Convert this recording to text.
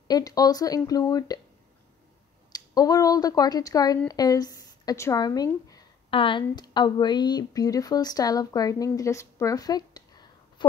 It also include overall the cottage garden is a charming and a very beautiful style of gardening that is perfect for